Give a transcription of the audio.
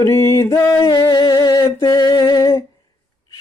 হৃদয়েতে।